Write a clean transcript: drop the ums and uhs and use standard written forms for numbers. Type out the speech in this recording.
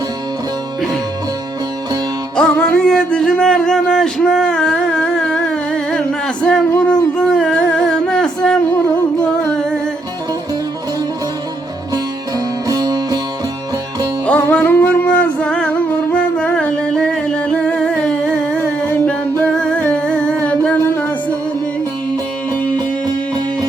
Aman yetişin arkadaşlar, nasıl vuruldu, nasıl vuruldu. Aman vurma zalim vurma da le le le le, ben bedenin asını.